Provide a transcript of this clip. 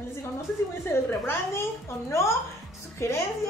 Les digo, no sé si voy a hacer el rebranding o no. Sugerencias.